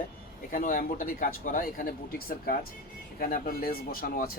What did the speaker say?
এখানেও এমব্রয়ডারি কাজ করা, এখানে বুটিক্সের কাজ, এখানে আপনার লেস বসানো আছে।